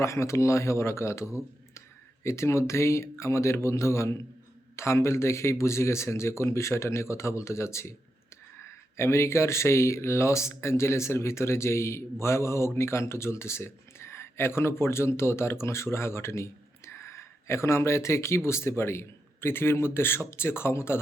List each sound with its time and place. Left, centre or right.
0.0 s speech: left